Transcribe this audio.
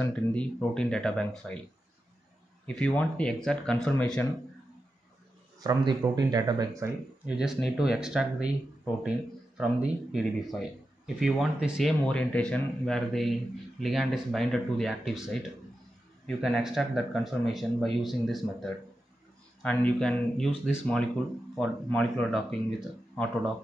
In the Protein Data Bank file. If you want the exact conformation from the Protein Data Bank file, you just need to extract the protein from the PDB file. If you want the same orientation where the ligand is binded to the active site, you can extract that conformation by using this method, and you can use this molecule for molecular docking with AutoDock.